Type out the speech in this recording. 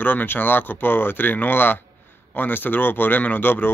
Grobničan lako poveo 3-0, onda ste u drugom poluvremenu dobro